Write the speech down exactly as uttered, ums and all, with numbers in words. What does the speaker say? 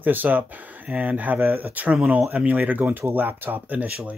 This up and have a, a terminal emulator go into a laptop initially.